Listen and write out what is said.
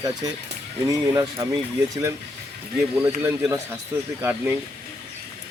কাছে উনি এনার স্বামী গিয়েছিলেন, গিয়ে বলেছিলেন যে এনার স্বাস্থ্যসাথী কার্ড নেই।